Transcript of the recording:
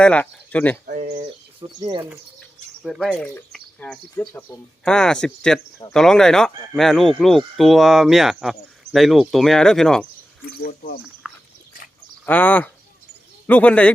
ได้ละชุดนี้ ไอ้สุดนี่อันเปิดไว้57ครับผม 57ต่อรองได้เนาะแม่ลูกลูกตัวเมียอ่ะได้ลูกตัวแม่เด้อพี่น้อง มีโบสพร้อม ลูกเพิ่นได้